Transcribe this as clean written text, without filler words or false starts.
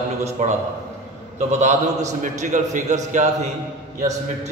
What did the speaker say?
आपने कुछ पढ़ा था। तो बता दूं कि सिमेट्रिकल फिगर्स क्या थी या सिमेट्री।